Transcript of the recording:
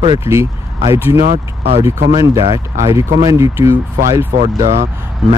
Separately. I do not recommend that. I recommend you to file for the